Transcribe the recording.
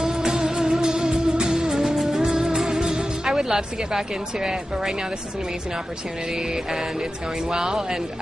I would love to get back into it, but right now this is an amazing opportunity and it's going well, and